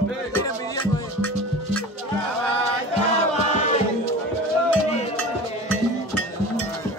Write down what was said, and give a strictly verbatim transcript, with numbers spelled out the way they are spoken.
Mira pidiendo ahí.